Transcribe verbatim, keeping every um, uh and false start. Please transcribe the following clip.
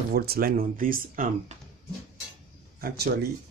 Volts line on this amp. Actually,